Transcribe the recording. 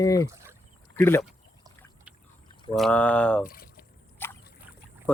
കിടിലം. വാവ്.